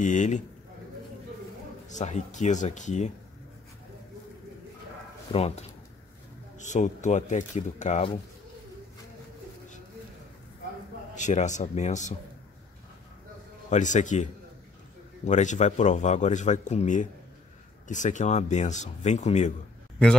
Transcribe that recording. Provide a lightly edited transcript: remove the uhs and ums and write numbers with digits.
Ele, essa riqueza aqui. Pronto. Soltou até aqui do cabo. Tirar essa benção. Olha isso aqui. Agora a gente vai provar, agora a gente vai comer. Que isso aqui é uma benção. Vem comigo. Meus